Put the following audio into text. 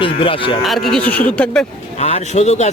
Piece 82। আর কি কিছু সুযোগ থাকবে? আর সুযোগ।